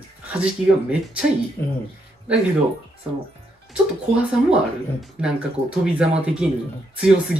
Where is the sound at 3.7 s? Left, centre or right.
Centre.